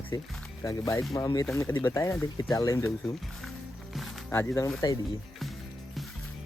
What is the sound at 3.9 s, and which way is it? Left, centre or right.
Speech, centre.